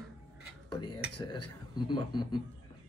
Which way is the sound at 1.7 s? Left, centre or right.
Centre.